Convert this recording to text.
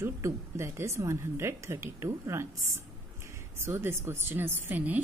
2, that is 132 runs. So this question is finished.